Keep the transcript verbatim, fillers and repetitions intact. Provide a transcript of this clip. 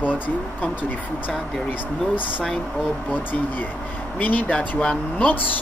Button, come to the footer, there is no sign up button here, meaning that you are not.